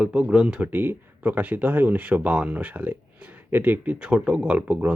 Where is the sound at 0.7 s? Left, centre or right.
Right.